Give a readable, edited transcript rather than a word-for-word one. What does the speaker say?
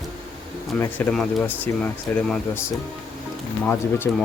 আমি এক সাইডে মাছ বাছছি, মা এক সাইডে মাছ বাছছে। মাছ বেচে।